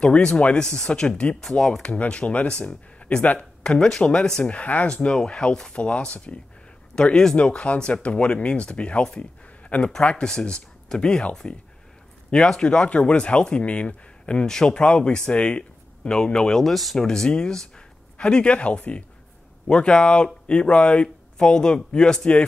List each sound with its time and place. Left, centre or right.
0.0 s speech: left
0.7 s speech: centre
1.0 s speech: left
1.4 s speech: centre
1.8 s speech: left
3.0 s a sound: left
3.3 s speech: centre
7.1 s speech: centre
9.2 s a sound: left
10.0 s speech: centre
12.3 s speech: left
16.5 s speech: centre
17.0 s speech: centre